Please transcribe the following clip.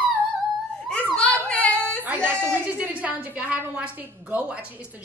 It's Vlogmas! All right, guys, so we just did a challenge. If y'all haven't watched it, go watch it. It's the